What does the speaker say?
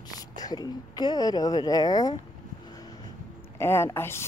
It's pretty good over there. And I